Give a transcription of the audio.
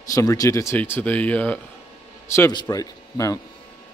Some rigidity to the service brake mount.